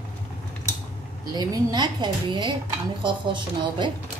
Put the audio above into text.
Lêmîn nekeviyê, anî xwe xweş nabe.